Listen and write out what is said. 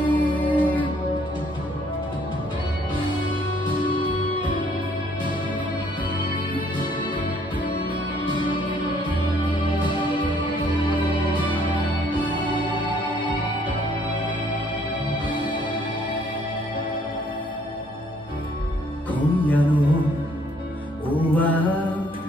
今夜の終わ。